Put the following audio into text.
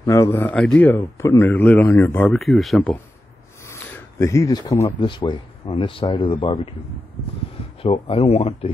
Now the idea of putting the lid on your barbecue is simple. The heat is coming up this way on this side of the barbecue. So I don't want the